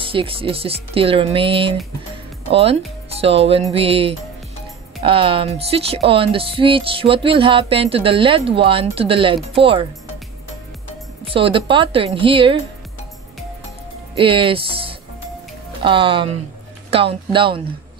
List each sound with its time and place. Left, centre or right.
0.0 s speech: centre
11.2 s speech: centre
14.1 s speech: centre